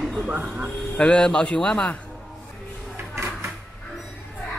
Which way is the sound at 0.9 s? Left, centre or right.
Centre.